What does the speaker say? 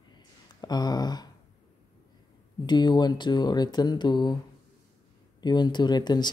Do you want to return